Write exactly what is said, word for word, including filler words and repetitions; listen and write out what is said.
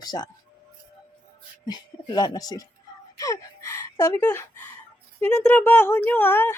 Pusa. Wala na sila. Sabi ko, yun ang trabaho nyo, ha.